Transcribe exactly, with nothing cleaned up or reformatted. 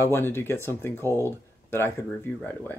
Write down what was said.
I wanted to get something cold that I could review right away.